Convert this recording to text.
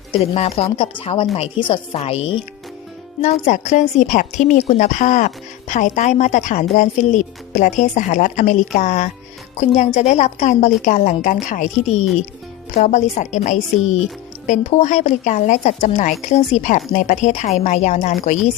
ตื่นมาพร้อมกับเช้าวันใหม่ที่สดใส นอกจากเครื่อง CPAP ที่มีคุณภาพ ภายใต้มาตรฐานแบรนด์ฟิลิป ประเทศสหรัฐอเมริกา คุณยังจะได้รับการบริการหลังการขายที่ดี เพราะบริษัท MIC เป็นผู้ให้บริการและจัดจำหน่ายเครื่อง CPAP ในประเทศไทยมายาวนานกว่า